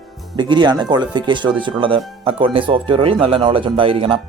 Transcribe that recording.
ഡിഗ്രിയാണ് ക്വാളിഫിക്കേഷൻ ചോദിച്ചിട്ടുള്ളത്. അക്കൗണ്ടിംഗ് സോഫ്റ്റ്വെയറുകളിൽ നല്ല നോളജ് ഉണ്ടായിരിക്കണം.